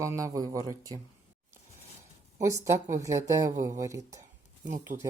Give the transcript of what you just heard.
На вивороті. Ось так виглядає виворіт. Ну, тут я